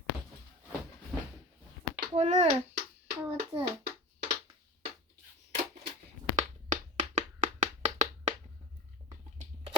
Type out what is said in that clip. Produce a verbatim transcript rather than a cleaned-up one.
Bunu. Evet.